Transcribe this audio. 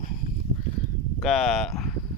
ก็